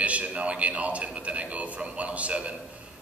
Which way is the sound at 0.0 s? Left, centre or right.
Right.